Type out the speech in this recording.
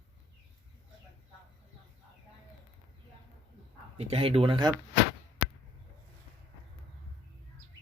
เดี๋ยวจะให้ดูนะครับ